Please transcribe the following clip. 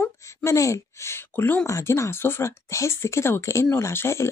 منال. كلهم قاعدين على السفرة، تحس كده وكأنه العشاء.